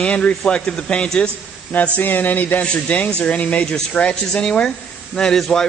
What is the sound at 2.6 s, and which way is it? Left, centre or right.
A man's voice, left.